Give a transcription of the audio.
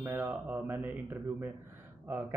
मैंने इंटरव्यू में।